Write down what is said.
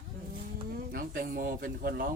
น้องแตงโมเป็นคนร้อง